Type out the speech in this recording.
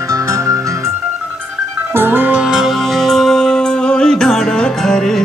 ओइ डाँडा।